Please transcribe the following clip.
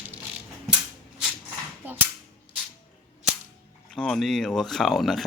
อ๋อนี่หัวเข่านะค